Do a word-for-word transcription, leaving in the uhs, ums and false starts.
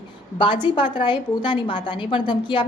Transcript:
બાજી પાત્રાએ પોતાની માતાને પણ ધમકી આપી.